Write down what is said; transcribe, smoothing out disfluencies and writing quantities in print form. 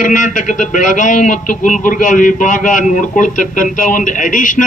ಕರ್ನಾಟಕದ ಬೆಳಗಾವಿ ಮತ್ತು ಗುಲ್ಬರ್ಗಾ ವಿಭಾಗ ನೋಡ್ಕೊಳ್ತಕ್ಕಂತ ಒಂದು ಅಡಿಷನಲ್.